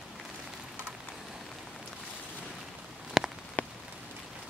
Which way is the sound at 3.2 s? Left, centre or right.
Centre.